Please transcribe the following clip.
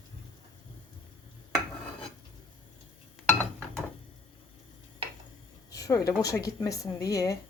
Şöyle boşa gitmesin diye.